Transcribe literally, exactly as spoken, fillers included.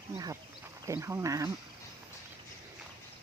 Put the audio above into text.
นี่ครับ เป็นห้องน้ำ